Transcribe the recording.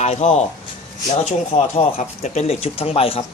ลายท่อ แล้วก็ช่วงคอท่อครับจะเป็นเหล็กชุบทั้งใบครับ